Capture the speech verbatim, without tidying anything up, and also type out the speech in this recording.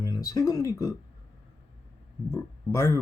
세금 리그 말.